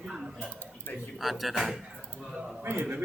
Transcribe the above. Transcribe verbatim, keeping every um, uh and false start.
อาจจะได้ ไม่เห็นเลย.